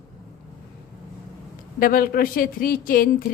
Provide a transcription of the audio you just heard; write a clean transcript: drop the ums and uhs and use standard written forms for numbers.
Double crochet 3, chain 3.